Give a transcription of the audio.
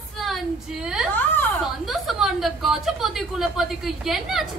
சஞ்சு, சந்தோஷமா இருந்த கஜபதி குலபதிக்கு என்னாச்சு?